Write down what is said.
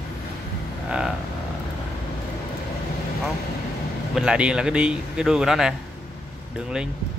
Mình lại điền là cái đuôi của nó nè, đường link.